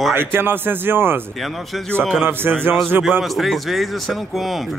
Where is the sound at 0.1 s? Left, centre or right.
Right.